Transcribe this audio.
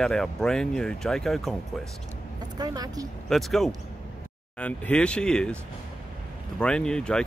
Our brand new Jayco Conquest. Let's go, Marky. Let's go. And here she is, the brand new Jayco.